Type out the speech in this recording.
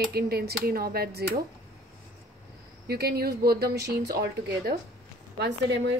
Take intensity knob at 0. You can use both the machines all together. Once the demo is